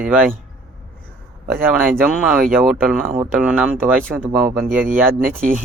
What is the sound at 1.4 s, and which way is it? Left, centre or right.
A man's voice, centre.